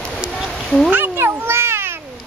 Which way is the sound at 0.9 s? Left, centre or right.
Right.